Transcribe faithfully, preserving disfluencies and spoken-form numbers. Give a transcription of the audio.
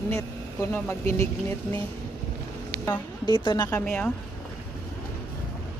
Kuno magbinignit ni. Oh, dito na kami, oh.